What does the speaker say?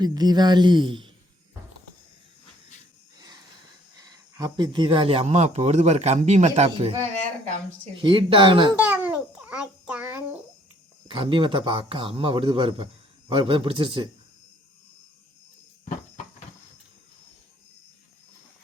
Deepavali, happy Deepavali. அம்மா இப்போ வருது பாரு, கம்பி மத்தாப்பு. ஹீட் ஆகணும். கம்பி மத்தாப்பு அக்கா அம்மா வருது பாரு. இப்போ பாரு, இப்போ பிடிச்சிருச்சு.